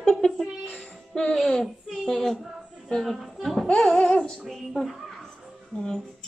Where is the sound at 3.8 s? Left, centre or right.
Centre.